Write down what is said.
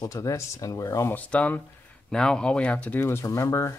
To this, and we're almost done. Now all we have to do is remember